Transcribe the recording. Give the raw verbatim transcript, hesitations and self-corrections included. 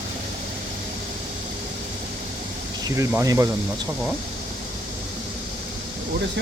비를 많이 맞았나 차가? 오래.